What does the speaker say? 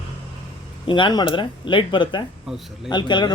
ಹಿಂಗೆ ಆನ್ ಮಾಡಿದ್ರೆ ಲೈಟ್ ಬರುತ್ತೆ. ಹೌದು ಸರ್. ಅಲ್ಲಿ ಕೆಳಗಡೆ.